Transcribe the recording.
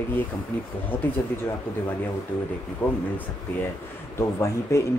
ये कंपनी बहुत ही जल्दी जो है आपको दिवालिया होते हुए देखने को मिल सकती है। तो वहीं पे इन